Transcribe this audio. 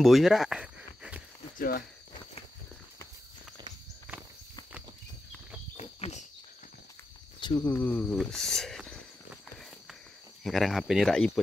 Boy ra. Cus. Sekarang HP ini ra.